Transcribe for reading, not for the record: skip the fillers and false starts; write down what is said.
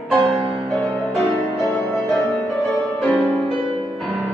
(no speech)